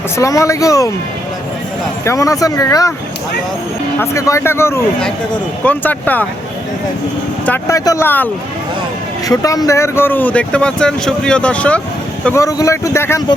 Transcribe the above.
আসসালামু আলাইকুম, কেমন আছেন কাকা? আজকে কয়টা গরু? কোন চারটা? চারটাই তো লাল সুটাম দেহের গরু দেখতে পাচ্ছেন সুপ্রিয় দর্শক। তো গরুগুলো একটু দেখান।